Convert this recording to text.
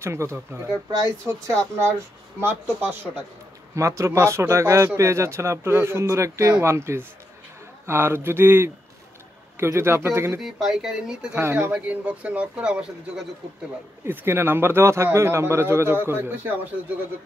কত আপনারা? এটার প্রাইস হচ্ছে আপনার মাত্র 500 টাকা। মাত্র 500 টাকায় পেয়ে যাচ্ছেন আপনারা সুন্দর একটি ওয়ান পিস। আর যদি কেউ যদি আপনার থেকে পাইকারি নিতে চায়, আমাকে ইনবক্সে নক করে আমার সাথে যোগাযোগ করতে পারবে। স্ক্রিনে নাম্বার দেওয়া থাকবে, ওই নাম্বারে যোগাযোগ করবে, সে আমার সাথে যোগাযোগ।